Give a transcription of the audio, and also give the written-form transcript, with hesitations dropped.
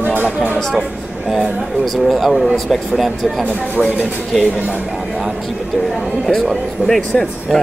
All that kind of stuff. It was out of respect for them to kind of bring it into Cavan and keep it there. Okay. That's what it was about. Makes sense. Yeah.